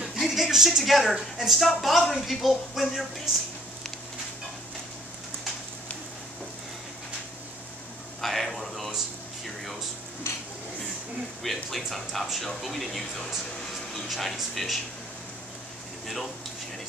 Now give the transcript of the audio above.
You need to get your shit together and stop bothering people when they're busy. I had one of those Curios. We had plates on the top shelf, but we didn't use those. These blue Chinese fish. In the middle, she had these